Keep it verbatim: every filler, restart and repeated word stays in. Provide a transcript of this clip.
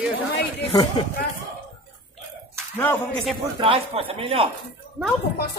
Vamos aí, descer por trás. Não, vamos descer por trás, parça, é melhor. Não, vou passar.